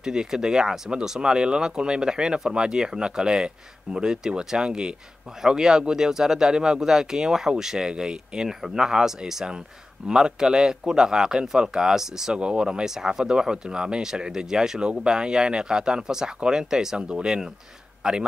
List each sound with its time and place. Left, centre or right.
0.0 s speech: centre